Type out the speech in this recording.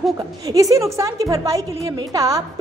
होगा। इसी नुकसान की भरपाई के लिए मेटा।